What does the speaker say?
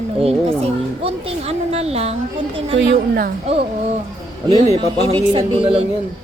Oo. Kasi kunting ano na lang, kunting na lang. Tuyo na. Oo. Ano yun eh, Yun ang ibig papahanginan mo na lang sabihin. yan.